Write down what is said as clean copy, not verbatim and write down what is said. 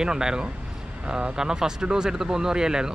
ഉണ്ടായിരുന്നു. കാരണം first dose എടുത്തപ്പോൾ ഒന്നും അറിയാലായിരുന്നു.